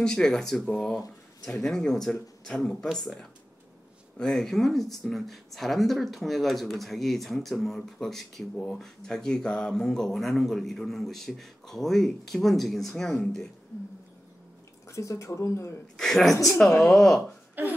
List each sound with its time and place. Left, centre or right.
0.0 s speech: centre
14.9 s speech: left
16.0 s speech: centre
17.6 s a sound: right